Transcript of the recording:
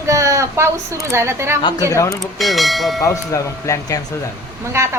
मग पाऊस सुरू झाला तर राहून गेलं. अख्खं ग्राउंड बुक केलं, पाऊस झाला, मग प्लॅन कॅन्सल झाला. मग आता.